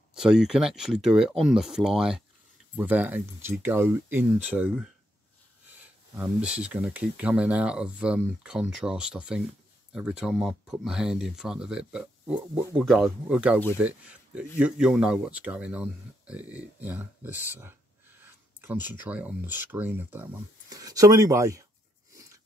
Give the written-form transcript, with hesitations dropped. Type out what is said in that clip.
So you can actually do it on the fly without having to go into. This is going to keep coming out of contrast, I think, every time I put my hand in front of it. But we'll go with it. You'll know what's going on. Yeah, let's concentrate on the screen of that one. So anyway,